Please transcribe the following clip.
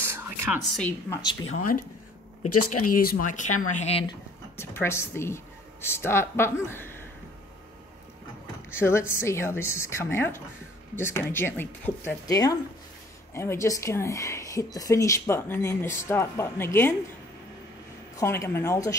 I can't see much behind. We're just going to use my camera hand to press the start button. So let's see how this has come out. I'm just going to gently put that down, and we're just going to hit the finish button and then the start button again. Konica Minolta.